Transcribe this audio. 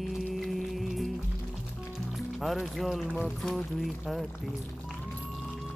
আর জল মাখো দুই হাতে।